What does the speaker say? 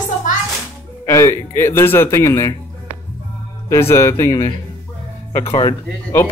There's a thing in there. There's a thing in there. A card.